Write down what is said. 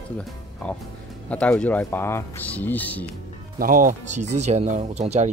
这个好，那待会就来把它洗一洗。然后洗之前呢，我从家里。